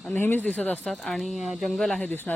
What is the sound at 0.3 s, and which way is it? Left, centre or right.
Speech, left.